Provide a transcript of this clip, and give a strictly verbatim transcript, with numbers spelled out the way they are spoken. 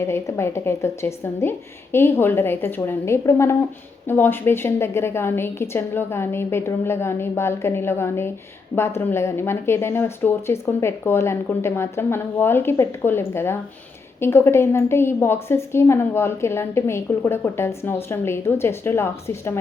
అయితే బయటకైతే వచ్చేస్తుంది. ఈ హోల్డర్ అయితే చూడండి, ఇప్పుడు మనం వాష్ బేసిన్ దగ్గర కానీ, కిచెన్లో కానీ, బెడ్రూమ్లో కానీ, బాల్కనీలో కానీ, బాత్రూంలో కానీ మనకి ఏదైనా స్టోర్ చేసుకొని పెట్టుకోవాలనుకుంటే మాత్రం మనం వాల్కి పెట్టుకోలేం కదా. ఇంకొకటి ఏంటంటే ఈ బాక్సెస్కి మనం వాల్కి ఎలాంటి మేకులు కూడా కొట్టాల్సిన అవసరం లేదు, just lock system.